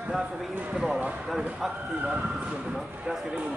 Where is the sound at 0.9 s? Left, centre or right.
Right.